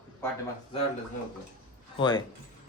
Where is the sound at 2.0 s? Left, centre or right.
Centre.